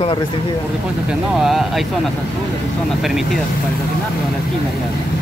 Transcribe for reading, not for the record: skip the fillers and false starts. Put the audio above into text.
Zona restringida. Por supuesto que no, hay zonas azules y zonas permitidas para estacionar, pero en la esquina ya.